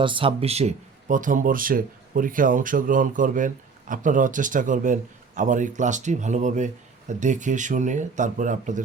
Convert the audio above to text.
ছাব্বিশে প্রথম বর্ষে পরীক্ষায় অংশগ্রহণ করবেন, আপনারাও চেষ্টা করবেন আমার এই ক্লাসটি ভালোভাবে দেখে শুনে তারপরে আপনাদের।